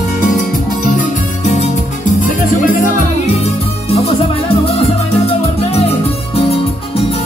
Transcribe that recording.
Saca su bandera por ahí. Vamos a bailarlo, vamos a bailarlo, Guarmé.